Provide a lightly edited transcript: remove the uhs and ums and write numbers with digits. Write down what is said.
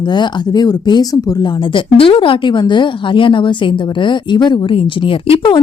அதுவே ஒரு பேசும் பொருளானது. துருவ் ராட்டி வந்து ஹரியானாவை சேர்ந்தவர். இவர் ஒரு இன்ஜினியர். இப்போ